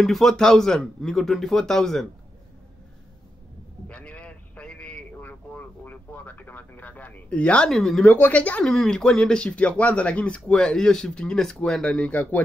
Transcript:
24,000, niko 24,000. Yaani wewe sasa hivi ulikuwa katika mazingira gani? Yaani nimekuwa kejani mimi, nilikuwa niende shift ya kwanza lakini sikuwa hiyo shift nyingine sikuenda, nikakuwa.